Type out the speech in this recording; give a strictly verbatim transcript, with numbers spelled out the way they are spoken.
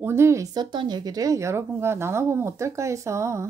오늘 있었던 얘기를 여러분과 나눠보면 어떨까 해서.